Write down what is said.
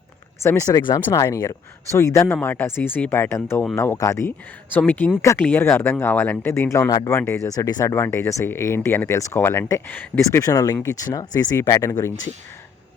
Semester exams రాయనియరు. So ఇదన్నమాట CC ప్యాటర్న్తో ఉన్న ఒక అది. సో మీకు ఇంకా క్లియర్గా అర్థం కావాలంటే, దీంట్లో ఉన్న అడ్వాంటేజెస్, డిసడ్వాంటేజెస్ ఏంటి అని తెలుసుకోవాలంటే డిస్క్రిప్షన్లో లింక్ ఇచ్చిన సీసీ ప్యాటర్న్ గురించి.